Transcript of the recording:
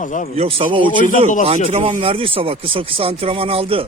Abi. Yok sabah O yüzden uçurdu. dolaşıyor. Antrenman verdi sabah. Kısa kısa antrenman aldı.